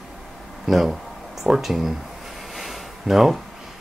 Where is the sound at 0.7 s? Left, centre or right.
Centre.